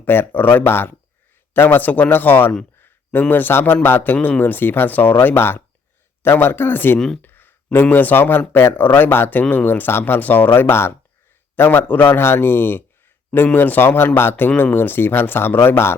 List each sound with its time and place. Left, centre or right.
0.0 s a man's voice: left